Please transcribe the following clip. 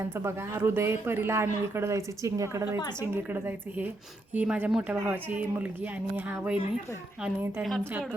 त्यांचं बघा हृदय परीला अन्वीकडं जायचं, चिंग्याकडं जायचं, चिंगीकडं जायचं. ही माझ्या मोठ्या भावाची मुलगी आणि हा वहिनी आणि त्यांच्यात.